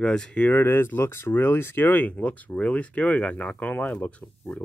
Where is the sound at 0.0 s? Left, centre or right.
Centre.